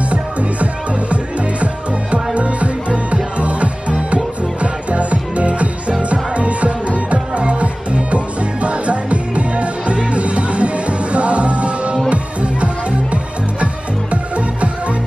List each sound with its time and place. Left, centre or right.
0.1 s music: right